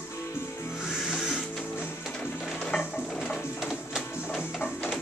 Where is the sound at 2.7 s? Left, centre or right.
Left.